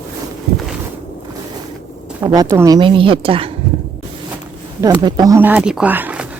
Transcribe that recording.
แต่ว่าตรงนี้ไม่มีเห็ดจ้ะ เดินไปตรงข้างหน้าดีกว่า